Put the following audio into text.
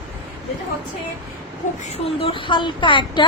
যেটা হচ্ছে খুব সুন্দর হালকা একটা।